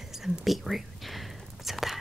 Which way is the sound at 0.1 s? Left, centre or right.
Centre.